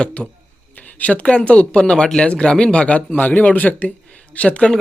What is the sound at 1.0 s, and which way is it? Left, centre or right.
Speech, left.